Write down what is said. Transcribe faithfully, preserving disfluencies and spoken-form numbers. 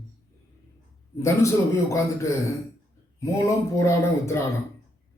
தனுசுல போய் உட்காந்துட்டு மூலம் பூராடம் உத்திராடம்.